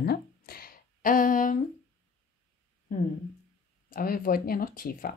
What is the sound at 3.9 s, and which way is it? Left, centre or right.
A woman's voice, left.